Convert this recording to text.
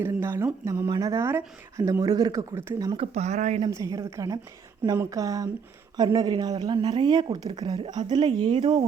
இருந்தாலும் நம்ம மனதார அந்த முருகருக்கு கொடுத்து நமக்கு பாராயணம் செய்கிறதுக்கான நமக்கு அருணகிரிநாதர்லாம் நிறையா கொடுத்துருக்குறாரு. அதில் ஏதோ.